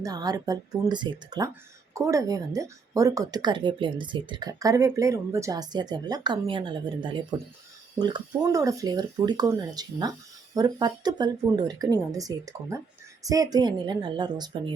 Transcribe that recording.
6 பல் பூண்டு சேர்த்துக்கலாம். கூடவே வந்து ஒரு கொத்து கருவேப்பிலை வந்து சேர்த்துருக்கேன். கருவேப்பிலை ரொம்ப ஜாஸ்தியாக தேவையில்ல, கம்மியான அளவு இருந்தாலே போதும். உங்களுக்கு பூண்டோட ஃப்ளேவர் பிடிக்கும்னு நினச்சிங்கன்னா ஒரு 10 பல் பூண்டு வரைக்கும் நீங்கள் வந்து சேர்த்துக்கோங்க. சேர்த்து எண்ணெயில் நல்லா ரோஸ்ட் பண்ணி.